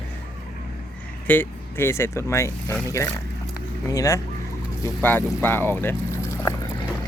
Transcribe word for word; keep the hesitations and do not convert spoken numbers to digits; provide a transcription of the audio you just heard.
เทเทใส่ต้นไม้เออนี่ก็ได้ มีนะ ดูปลาดูปลาออกเด้อ